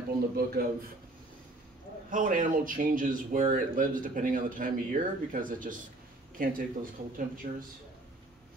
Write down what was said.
In the book of how an animal changes where it lives depending on the time of year because it just can't take those cold temperatures.